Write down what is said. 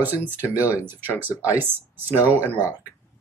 Thousands to millions of chunks of ice, snow, and rock.